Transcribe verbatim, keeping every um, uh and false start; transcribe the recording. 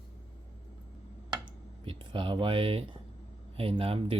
ปิดฝาไว้ ให้น้ำเดือด